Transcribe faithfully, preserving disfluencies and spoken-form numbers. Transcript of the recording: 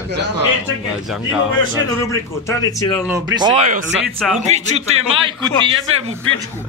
E, čekaj, imamo još jednu rubriku, tradicionalno brisanje lica. Ubiću te, majku ti jebem u pičku.